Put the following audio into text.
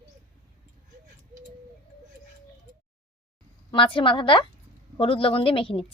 মাছের মাথাটা হলুদ লবণ দিয়ে মেখে নিচ্ছি।